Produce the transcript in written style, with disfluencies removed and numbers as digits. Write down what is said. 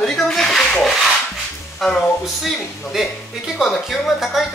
塗り壁材って結構薄いので、結構気温が高い。